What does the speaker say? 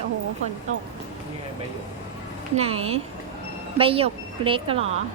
โอ้โห ฝนตก นี่ไงใบหยก ไหน ใบหยกเล็กเหรอ?